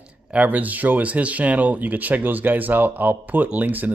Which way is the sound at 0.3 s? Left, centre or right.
Right.